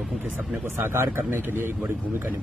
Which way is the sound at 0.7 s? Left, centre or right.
Right.